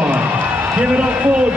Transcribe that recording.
Give it up for